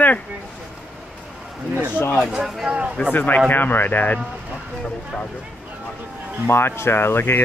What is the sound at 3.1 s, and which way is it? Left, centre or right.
Speech, left.